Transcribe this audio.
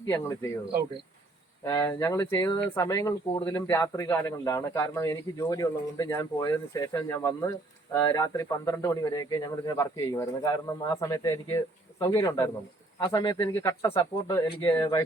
ഞങ്ങൾ ചെയ്തത്. ഞങ്ങൾ ചെയ്തത് സമയങ്ങൾ കൂടുതലും രാത്രി കാലങ്ങളിലാണ്. കാരണം എനിക്ക് ജോലി ഉള്ളതുകൊണ്ട് ഞാൻ പോയതിനു ശേഷം ഞാൻ വന്ന് രാത്രി 12 മണി വരെയൊക്കെ ഞങ്ങൾ ഇതിനെ വർക്ക് ചെയ്യുമായിരുന്നു. കാരണം ആ സമയത്ത് എനിക്ക് സൗകര്യം ഉണ്ടായിരുന്നുള്ളൂ. ആ സമയത്ത് എനിക്ക് കട്ട സപ്പോർട്ട് എനിക്ക്.